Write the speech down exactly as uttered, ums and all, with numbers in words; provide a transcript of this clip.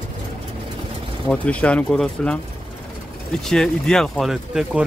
Ochilishlarini ko'ryapsizlarmi? Ichi ideal holatda.